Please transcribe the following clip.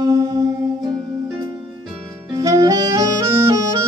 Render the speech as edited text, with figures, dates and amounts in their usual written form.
(no speech)